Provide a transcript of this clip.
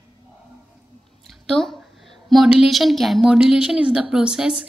तो मॉड्यूलेशन क्या है? Modulation is the process.